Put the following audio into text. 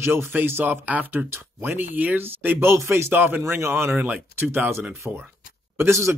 Joe face off after 20 years. They both faced off in Ring of Honor in like 2004. But this was a